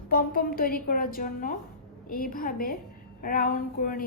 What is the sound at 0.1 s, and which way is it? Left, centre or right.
A woman's voice, left.